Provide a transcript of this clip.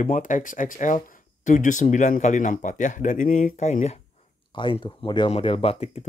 Remote XXL 79 kali 64 ya. Dan ini kain ya. Kain tuh model-model batik gitu.